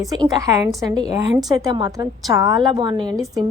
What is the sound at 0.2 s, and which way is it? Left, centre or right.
A woman's voice, centre.